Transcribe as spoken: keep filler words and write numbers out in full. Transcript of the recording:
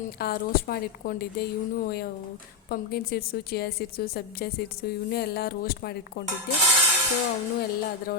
Roast ಮಾಡಿ ಇಟ್ಕೊಂಡಿದ್ದೆ. ಇವನು pumpkin seeds, chia seeds, ಸಬ್ಜಾ seeds ಇವನ್ನೇ ಎಲ್ಲ ರೋಸ್ಟ್ ಮಾಡಿ ಇಟ್ಕೊಂಡಿದ್ದೆ. ಸೊ ಅವನು ಎಲ್ಲ ಅದರ.